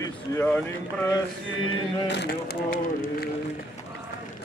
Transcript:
Siano impressi nel mio cuore.